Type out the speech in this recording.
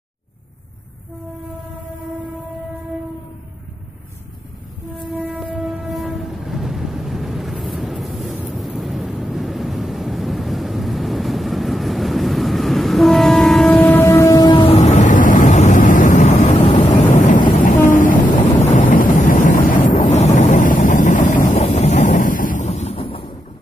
(no speech)